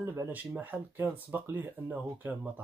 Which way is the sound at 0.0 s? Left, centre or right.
Right.